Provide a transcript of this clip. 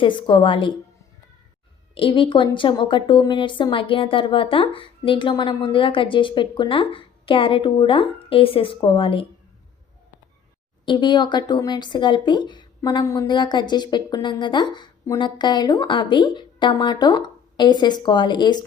వేసుకోవాలి. ఇవి కొంచెం ఒక 2 మినిట్స్ మగ్గిన తర్వాత దీంట్లో మనం ముందుగా కట్ చేసి పెట్టుకున్న క్యారెట్ కూడా వేసేసుకోవాలి. ఇవి ఒక 2 మినిట్స్ కలిపి మనం ముందుగా కట్ చేసి పెట్టుకున్నాం కదా మునక్కాయలు, అవి టమాటో వేసేసుకోవాలి.